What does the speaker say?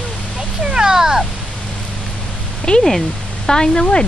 Picture up. Aiden, sawing the wood.